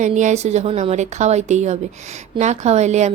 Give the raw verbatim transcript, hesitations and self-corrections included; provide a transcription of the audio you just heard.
নিয়ে আইসো যখন আমারে খাওয়াইতেই হবে, না খাওয়াইলে আমি।